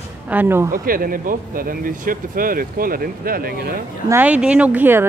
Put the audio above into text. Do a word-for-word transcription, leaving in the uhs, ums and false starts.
Ano? Okej, den är borta. Den vi köpte förut. Kolla, den är inte där längre. Nej, det är nog här.